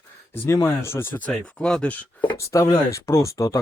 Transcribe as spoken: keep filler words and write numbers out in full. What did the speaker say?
Знімаєш ось оцей вкладиш, вставляєш просто отак.